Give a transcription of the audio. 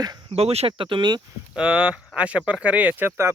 बघू शकता तुम्ही, अशा प्रकारे याच्यात.